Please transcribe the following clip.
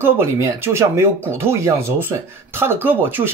胳膊里面就像没有骨头一样柔顺，他的胳膊就像。